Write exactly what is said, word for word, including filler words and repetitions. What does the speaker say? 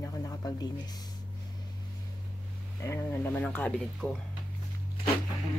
Hindi ako nakapaglinis. Ayan ang laman ng cabinet ko.